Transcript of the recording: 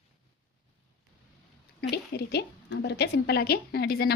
ನೋಡಿ, ಈ ರೀತಿ ಬರುತ್ತೆ ಸಿಂಪಲ್ ಆಗಿ ಡಿಸೈನ್.